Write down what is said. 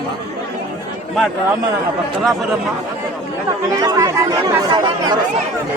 మా రామ.